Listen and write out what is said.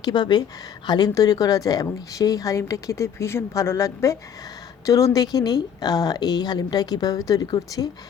কীভাবে হালিম তৈরি করা যায় এবং সেই হালিমটা খেতে ভীষণ ভালো লাগবে। চলুন দেখে নিই এই হালিমটা কীভাবে তৈরি করছি।